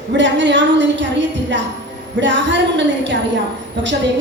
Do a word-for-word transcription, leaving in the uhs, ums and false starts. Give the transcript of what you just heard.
ഇവിടെ അങ്ങനെയാണോ എന്ന് എനിക്കറിയത്തില്ല. ഇവിടെ ആഹാരമുണ്ടെന്ന് എനിക്കറിയാം. പക്ഷെ അത്.